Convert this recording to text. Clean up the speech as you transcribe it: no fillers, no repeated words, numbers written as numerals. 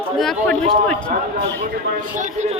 দু এক ফোঁট বৃষ্টি পড়ছে।